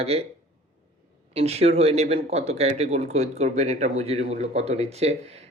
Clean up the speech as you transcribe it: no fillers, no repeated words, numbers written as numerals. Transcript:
আগে ইনশিওর হয়ে নেবেন কত ক্যারেটে গোল্ড খরিদ করবেন, এটা মজুরি মূল্য কত নিচ্ছে।